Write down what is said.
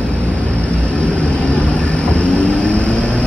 (no speech)